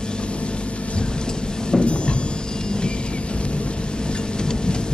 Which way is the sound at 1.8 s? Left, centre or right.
Left.